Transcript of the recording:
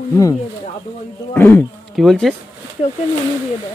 কি বলছিস? চোখে নুনি দিয়ে দেয়।